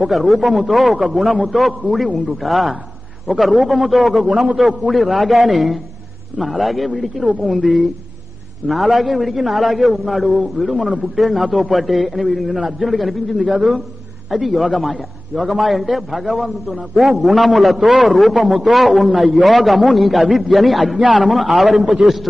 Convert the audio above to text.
ఒక రూపముతో ఒక గుణముతో కూడి ఉండుట. ఒక రూపముతో ఒక గుణముతో కూడి రాగానే నాలాగే వీడికి రూపం ఉంది, నాలాగే వీడికి నాలాగే ఉన్నాడు, వీడు మనను పుట్టాడు నాతో పాటే అని వీడు నిన్న అర్జునుడికి అనిపించింది కాదు. అది యోగమాయ. యోగమాయ అంటే భగవంతునకు గుణములతో రూపముతో ఉన్న యోగము నీకు అవిద్యని అజ్ఞానమును ఆవరింపచేస్తుంది.